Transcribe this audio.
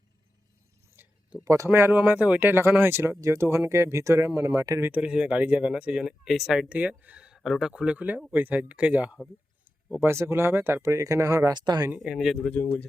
তো প্রথমে আলু আমাদের ওইটাই লাগানো হয়েছিল, যেহেতু ওখানকে ভিতরে মানে মাঠের ভিতরে সে গাড়ি যাবে না, সেই জন্য এই সাইড থেকে আলুটা খুলে খুলে ওই সাইডকে যাওয়া হবে, ওপাশে খোলা হবে। তারপরে এখানে এখন রাস্তা হয়নি, এখানে যে দুটো জমি বলছি।